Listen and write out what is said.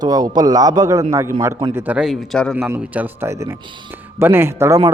ಅಥವಾ ಉಪಲಾಭಗಳನ್ನಾಗಿ ಮಾಡ್ಕೊಂಡಿದ್ದಾರೆ? ಈ ವಿಚಾರ ನಾನು ವಿಚಾರಿಸ್ತಾ ಇದ್ದೀನಿ. ಬನ್ನಿ, ತಡ.